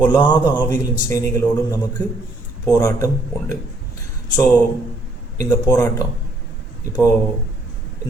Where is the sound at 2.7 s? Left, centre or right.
Centre.